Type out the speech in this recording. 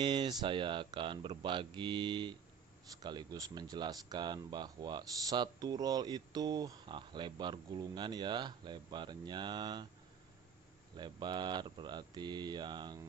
Saya akan berbagi sekaligus menjelaskan bahwa satu roll itu lebar gulungan ya, lebarnya lebar berarti yang